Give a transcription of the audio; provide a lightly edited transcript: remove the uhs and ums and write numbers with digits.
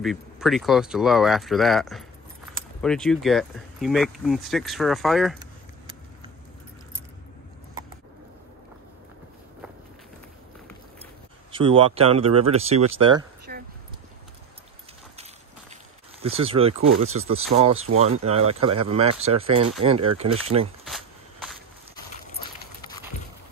Be pretty close to low after that. What did you get? You making sticks for a fire? Should we walk down to the river to see what's there? Sure. This is really cool. This is the smallest one, and I like how they have a MaxxAir fan and air conditioning.